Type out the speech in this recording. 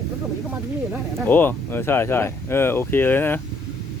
รัศมีเข้ามาถึงนี่นะเนี่ยนะ โอ้เออใช่ใช่เออโอเคเลยนะ